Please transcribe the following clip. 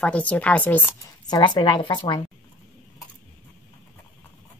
42 power series. So let's rewrite the first one.